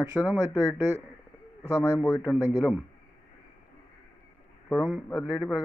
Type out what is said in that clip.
കണക്ഷനും മറ്റുമായിട്ട് സമയം പോയിട്ടുണ്ടെങ്കിലും ഇപ്പോഴും LED.